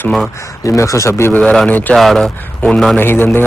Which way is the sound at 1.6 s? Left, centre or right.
Left.